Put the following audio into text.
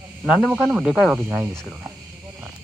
何でもかんでもでかいわけじゃないんですけどね。はい。